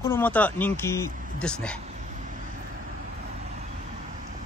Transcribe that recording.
これまた人気ですね。